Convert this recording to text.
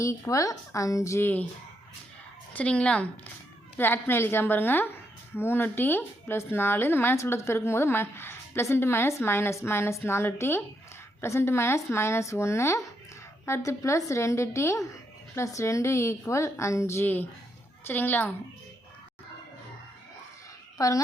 Equal 5. சரிங்களா? இது add பண்ணி எழுதிக்கலாம் பாருங்கள். 3 டி ப்ளஸ் 4, இந்த மைனஸ் உள்ளது பெருக்கும்போது plus into minus minus, minus 4 D plus into minus minus 1, அடுத்து plus 2 D plus 2 equal 5. சரிங்களா? பாருங்கள்.